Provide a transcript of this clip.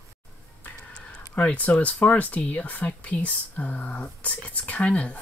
Alright, so as far as the effect piece, it's kind of